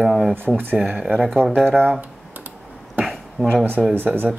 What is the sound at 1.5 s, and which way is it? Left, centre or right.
Speech, right.